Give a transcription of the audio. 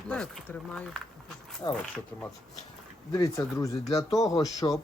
Дай я потримаю. А от що триматися. Дивіться, друзі, для того, щоб